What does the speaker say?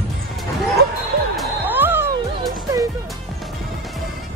Oh, that was so good.